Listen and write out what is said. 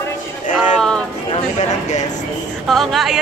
And marami ka ng guests. Oo nga, ayan.